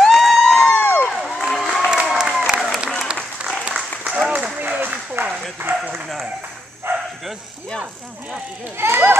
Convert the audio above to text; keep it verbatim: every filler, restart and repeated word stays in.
Forty-three eighty-four. You have to be forty-nine. You good? Yeah. Yeah, you're good.